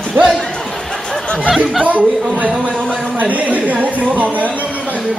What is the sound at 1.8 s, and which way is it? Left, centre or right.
Speech, right.